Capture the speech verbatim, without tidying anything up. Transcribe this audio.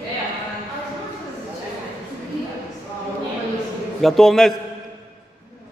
Готовность.